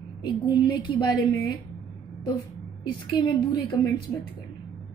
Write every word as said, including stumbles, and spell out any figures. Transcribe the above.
एक घूमने के बारे में है, तो इसके में बुरे कमेंट्स मत करना।